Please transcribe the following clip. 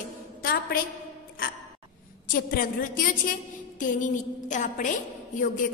તો આપણે જે પ્રવૃત્તિઓ છે તેની આપણે યોગ્ય.